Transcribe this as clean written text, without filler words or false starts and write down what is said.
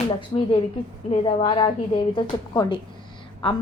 లక్ష్మీదేవికి లేదా వారాహిదేవితో చెప్పుకోండి.